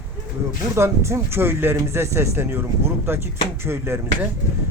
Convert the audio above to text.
Buradan tüm köylülerimize sesleniyorum. Gruptaki tüm köylülerimize.